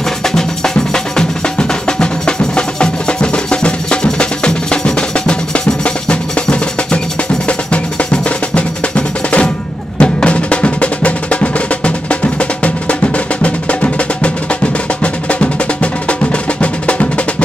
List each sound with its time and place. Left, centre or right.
0.9 s music: left